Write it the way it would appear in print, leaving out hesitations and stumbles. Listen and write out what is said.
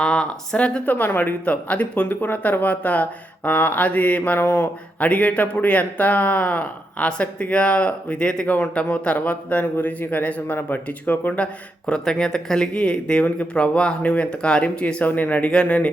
శ్రద్ధతో మనం అడుగుతాం. అది పొందుకున్న తర్వాత అది మనం అడిగేటప్పుడు ఎంత ఆసక్తిగా విధేయతగా ఉంటామో తర్వాత దాని గురించి కనీసం మనం పట్టించుకోకుండా కృతజ్ఞత కలిగి దేవునికి, ప్రభువా నువ్వు ఎంత కార్యం చేసావు, నేను అడిగానని.